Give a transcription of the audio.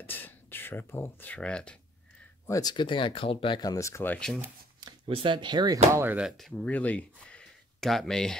Triple threat. Well, it's a good thing I called back on this collection. It was that Harry Haller that really got me.